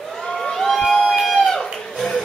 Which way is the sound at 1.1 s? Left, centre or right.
Centre.